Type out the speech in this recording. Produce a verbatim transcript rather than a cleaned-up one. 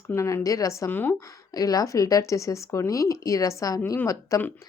కున్నానండి రసము. ఇలా ఫిల్టర్ చేసేసుకొని ఈ రసాన్ని మొత్తం.